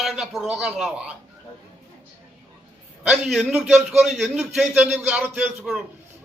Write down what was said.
అప్పుడు రోగాలు రావా? అది ఎందుకు తెలుసుకోరు? ఎందుకు చైతన్యం గారు తెలుసుకోవడం?